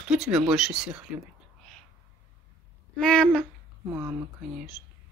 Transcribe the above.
Кто тебя больше всех любит? Мама. Мама, конечно.